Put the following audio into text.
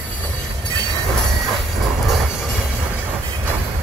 (no speech)